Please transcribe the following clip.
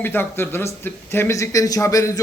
Taktırdınız. Temizlikten hiç haberiniz yok.